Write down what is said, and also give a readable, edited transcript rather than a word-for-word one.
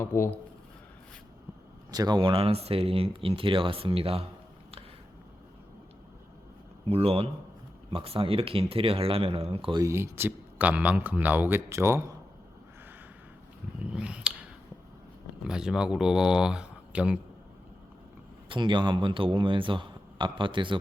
하고 제가 원하는 스타일인 인테리어 같습니다. 물론 막상 이렇게 인테리어 하려면은 거의 집값만큼 나오겠죠. 마지막으로 풍경 한번 더 보면서 아파트에서.